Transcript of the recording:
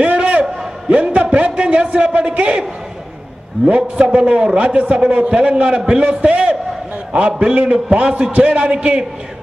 మీరు ఎంత ప్రయత్నం చేస్తున్నప్పటికీ లోక్సభలో రాజ్యసభలో తెలంగాణ బిల్లు వస్తే ఆ బిల్లును పాసు చేయడానికి